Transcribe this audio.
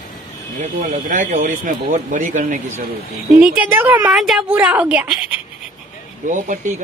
मेरे को लग रहा है कि और इसमें बहुत बड़ी करने की जरूरत है। नीचे देखो मांझा पूरा हो गया। दो पट्टी।